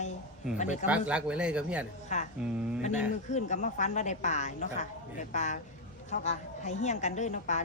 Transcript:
อืม วันนี้ก็ ไปปักหลักไว้เลยกับเมียน่ะ ค่ะ อืม วันนี้มื้อคืนก็มาฝันว่าได้ปลาเนาะค่ะ ครับ ได้ปลาเขาก็ให้เฮี้ยงกันเลยเนาะปลา